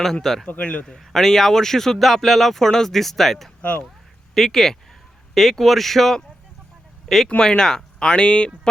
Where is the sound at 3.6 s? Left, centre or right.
Left.